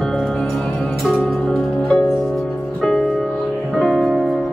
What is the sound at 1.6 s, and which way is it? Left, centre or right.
Music, left.